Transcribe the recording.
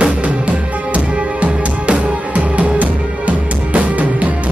(no speech)